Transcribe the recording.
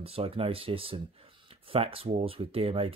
Psygnosis and fax wars with DMA.